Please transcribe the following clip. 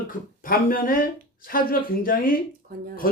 그 반면에 사주가 굉장히